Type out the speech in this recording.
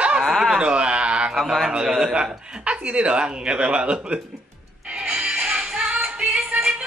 Segitu doang. Aman. Ah, segini doang kata Pak.